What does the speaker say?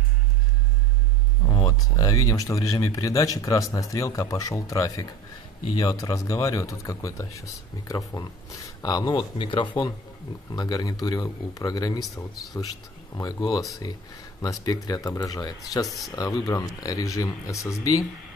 Вот. Видим, что в режиме передачи красная стрелка, пошел трафик. И я вот разговариваю, тут какой-то сейчас микрофон. Ну вот микрофон на гарнитуре у программиста, вот слышит мой голос и на спектре отображает. Сейчас выбран режим SSB.